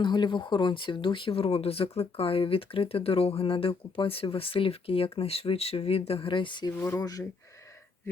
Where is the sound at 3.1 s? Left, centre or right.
Left.